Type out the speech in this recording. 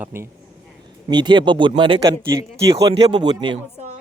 ครับนี่ มีเทพบุตรมาด้วยกันกี่คนเทพบุตรนี่